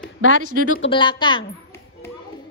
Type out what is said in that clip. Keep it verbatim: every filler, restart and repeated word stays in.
Baris duduk ke belakang.